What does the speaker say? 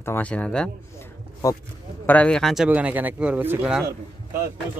Avtomashinada. Xo'p, пробег qancha bo'lgan ekan, aka, ko'rib o'tsak bo'ladimi?